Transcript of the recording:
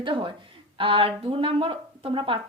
হয়। আর 2 নম্বর তোমরা।